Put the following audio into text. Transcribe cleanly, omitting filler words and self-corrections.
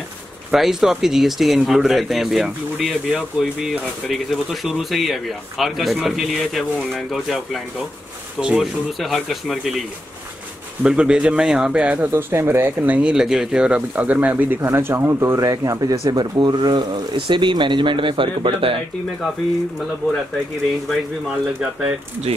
Price तो आपकी GST include रहते हैं भैया। इंक्लूड ही है भैया, कोई भी हर तरीके से, वो तो शुरू से ही है भैया, हर कस्टमर के लिए, चाहे वो ऑनलाइन का हो चाहे ऑफलाइन का हो, तो वो शुरू से हर कस्टमर के लिए है। बिल्कुल भैया, जब मैं यहाँ पे आया था तो उस टाइम रैक नहीं लगे हुए थे, और अब अगर मैं अभी दिखाना चाहूँ तो रैक यहाँ पे जैसे भरपूर, इससे भी मैनेजमेंट में फ़र्क पड़ता है। वैरायटी में काफ़ी मतलब वो रहता है कि रेंज वाइज भी माल लग जाता है। जी।